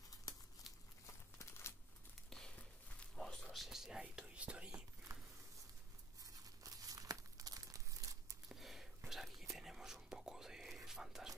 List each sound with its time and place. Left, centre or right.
1.0 s crumpling: left
2.2 s walk: centre
3.2 s a sound: centre
3.5 s whispering: centre
4.4 s speech: centre
5.1 s a sound: right
6.2 s crumpling: right
8.5 s whispering: centre